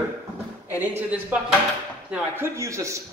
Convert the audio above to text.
And into this bucket. Now I could use a